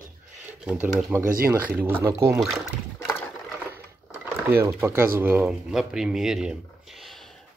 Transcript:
В интернет-магазинах или у знакомых. Я вот показываю вам на примере.